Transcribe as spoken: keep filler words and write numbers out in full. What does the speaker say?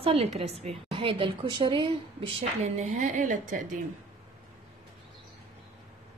الكريسبي. هيدا الكشري بالشكل النهائي للتقديم.